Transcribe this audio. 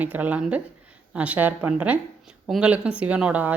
பண்ணிக்கிறலான்ட்டு நான் ஷேர் பண்ணுறேன். உங்களுக்கும் சிவனோட.